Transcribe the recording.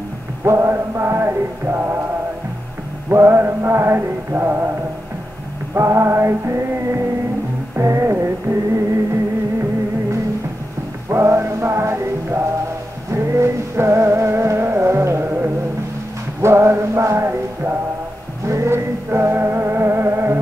What a mighty God, what a mighty God, mighty is He. What a mighty God we serve. What a mighty God we serve.